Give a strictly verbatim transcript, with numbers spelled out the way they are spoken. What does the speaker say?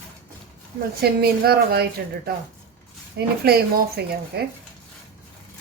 നമ്മൾ ചെമ്മീൻ വറവായിട്ടുണ്ട് കേട്ടോ. ഇനി ഫ്ലെയിം ഓഫ് ചെയ്യാം നമുക്ക്.